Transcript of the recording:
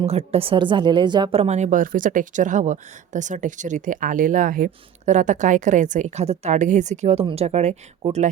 घट्टसर झालेलं आहे. ज्याप्रमाणे बर्फीचं टेक्स्चर हवं तसं टेक्स्चर इथे आलेलं आहे. तर आता काय करायचं, एखादं ताट घ्यायचं किंवा तुमच्याकडे कुठला.